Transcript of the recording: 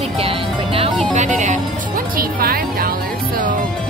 Again, but now we bet it at $25, so.